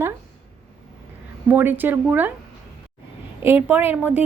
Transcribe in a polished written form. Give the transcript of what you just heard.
মরিচের গুঁড়া। এরপর এর মধ্যে